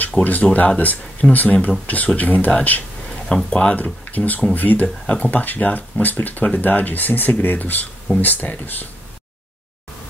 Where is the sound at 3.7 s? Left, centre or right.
Left.